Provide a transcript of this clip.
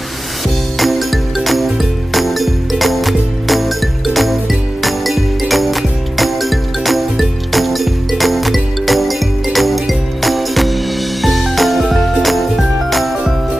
(no speech)